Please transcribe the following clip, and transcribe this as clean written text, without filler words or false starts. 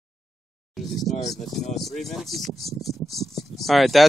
As you start, let you know 3 minutes. All right, that's.